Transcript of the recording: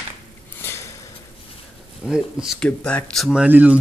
Alright, let's get back to my little